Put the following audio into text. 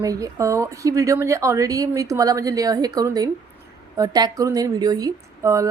ही video म्हणजे already मी तुम्हाला म्हणजे हे करून देईन, टॅग करून देईन व्हिडिओ ही.